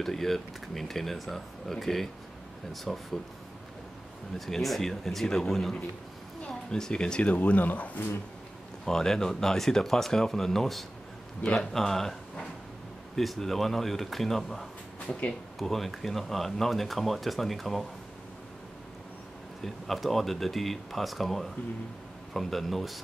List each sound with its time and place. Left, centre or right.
0.0 s speech: centre
4.5 s speech: centre
6.4 s speech: centre
8.8 s speech: centre
15.0 s speech: left
15.6 s speech: centre
19.6 s speech: centre